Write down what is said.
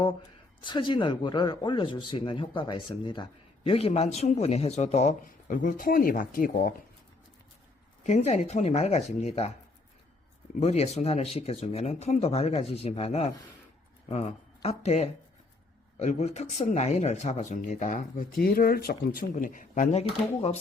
처진 얼굴을 올려줄 수 있는 효과가 있습니다. 여기만 충분히 해줘도 얼굴 톤이 바뀌고 굉장히 톤이 맑아집니다. 머리에 순환을 시켜주면 톤도 맑아지지만은 앞에 얼굴 턱선 라인을 잡아줍니다. 그 뒤를 조금 충분히, 만약에 도구가 없.